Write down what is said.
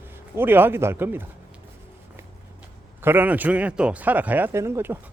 우려하기도 할 겁니다. 그러는 중에 또 살아가야 되는 거죠.